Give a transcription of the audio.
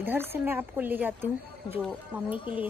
इधर से मैं आपको ले जाती हूँ जो मम्मी के लिए।